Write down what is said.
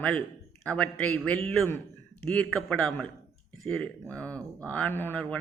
அவற்றை வெல்லும், ஈர்க்கப்படாமல். சிறு ஆன்ம உணர்வு.